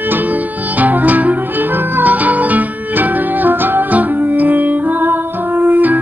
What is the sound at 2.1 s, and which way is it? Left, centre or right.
Music, right.